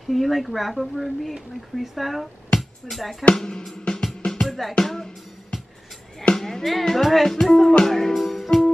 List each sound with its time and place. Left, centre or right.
0.1 s speech: centre
2.5 s music: left
2.9 s speech: centre
3.3 s music: centre
4.3 s music: centre
6.3 s speech: centre
8.1 s music: centre